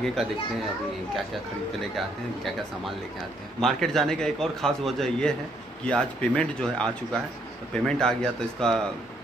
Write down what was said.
आगे का देखते हैं अभी क्या क्या खरीद के लेके आते हैं, क्या क्या सामान लेके आते हैं। मार्केट जाने का एक और ख़ास वजह यह है कि आज पेमेंट जो है आ चुका है, तो पेमेंट आ गया तो इसका।